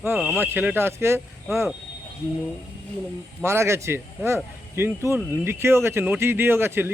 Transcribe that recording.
হ্যাঁ, আমার ছেলেটা আজকে, হ্যাঁ, মারা গেছে, হ্যাঁ, কিন্তু লিখেও গেছে, নোটিশ দিয়েও গেছে।